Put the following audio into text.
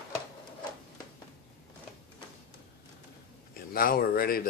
And now we're ready